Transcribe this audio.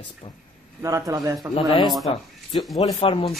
Guardate la Vespa, La come la Vespa. Zio, vuole far montare.